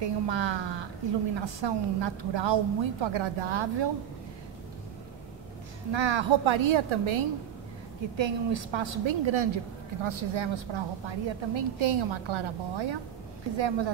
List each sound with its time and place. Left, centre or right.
0.0 s a woman's voice: right
5.9 s a woman's voice: right